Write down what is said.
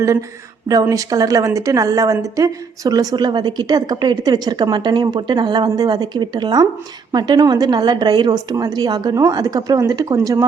Golden brownish கலரில் வந்துட்டு நல்லா வந்துட்டு சுருள சுருள வதக்கிட்டு அதுக்கப்புறம் எடுத்து வச்சுருக்க மட்டனையும் போட்டு நல்லா வந்து வதக்கி விட்டுடலாம். மட்டனும் வந்து நல்லா ட்ரை ரோஸ்ட் மாதிரி ஆகணும். அதுக்கப்புறம் வந்துட்டு கொஞ்சமாக